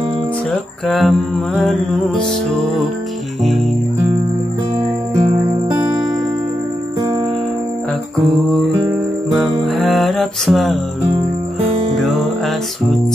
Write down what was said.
Mencekam menusuki. Aku mengharap selalu doa suci.